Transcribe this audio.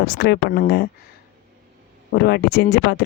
Subscribe பண்ணுங்கள். ஒரு வாட்டி செஞ்சு பார்த்துட்டு.